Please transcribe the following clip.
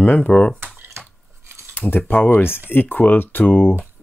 Remember, the power is equal to